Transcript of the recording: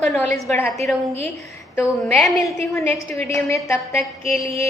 का नॉलेज बढ़ाती रहूँगी। तो मैं मिलती हूँ नेक्स्ट वीडियो में, तब तक के लिए।